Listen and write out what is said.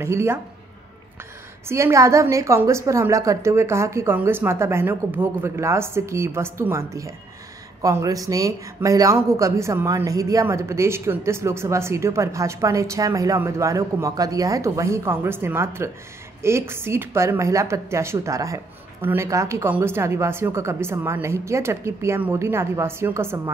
नहीं लिया। सीएम यादव ने कांग्रेस पर हमला करते हुए कहा कि कांग्रेस माता बहनों को भोग विलास की वस्तु मानती है। कांग्रेस ने महिलाओं को कभी सम्मान नहीं दिया। मध्य प्रदेश की 29 लोकसभा सीटों पर भाजपा ने 6 महिला उम्मीदवारों को मौका दिया है, तो वहीं कांग्रेस ने मात्र एक सीट पर महिला प्रत्याशी उतारा है। उन्होंने कहा कि कांग्रेस ने आदिवासियों का कभी सम्मान नहीं किया, जबकि पीएम मोदी ने आदिवासियों का सम्मान।